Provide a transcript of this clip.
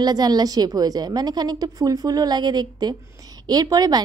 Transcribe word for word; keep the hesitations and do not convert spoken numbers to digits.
জানলা শেপ হয়ে যায়, মানে খানিকটা ফুল ফুলও লাগে দেখতে। এরপরে।